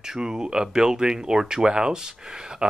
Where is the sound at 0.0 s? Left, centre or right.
Centre.